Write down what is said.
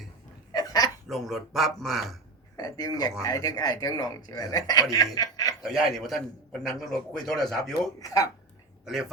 ลงรถปั๊บมา ที่มึงอยากขายทั้งอ้ายทั้งน้องใช่ไหม พอดีแต่ยายนี่ว่าท่านเพิ่นนั่งรถคุยโทรศัพท์อยู่ ครับ ก็เลย